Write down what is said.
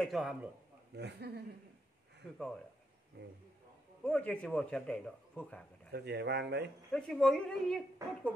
โทรหามรถ คือเก่าล่ะ โอ้ย จักสิเว้าซั่นใดเนาะ ผู้ข้าก็ได้ จักสิให้วางได จักสิเว้าอยู่ไดอีก มันก็